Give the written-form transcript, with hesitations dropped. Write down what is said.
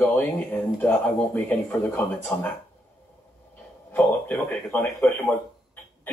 And I won't make any further comments on that. Follow up, David? Okay, because my next question was,